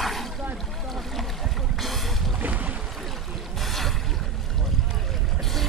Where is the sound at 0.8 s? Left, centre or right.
Centre.